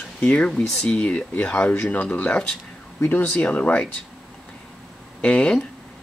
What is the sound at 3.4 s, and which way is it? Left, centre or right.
Speech, left.